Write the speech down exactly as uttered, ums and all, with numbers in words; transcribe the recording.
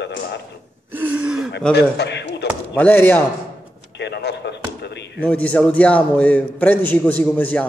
Tra l'altro. È Vabbè. Ben pasciuta pure. Valeria, che è una nostra ascoltatrice. Noi ti salutiamo e prendici così come siamo.